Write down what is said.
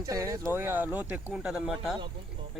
అంటే లోతు ఎక్కువ ఉంటుంది అనమాట.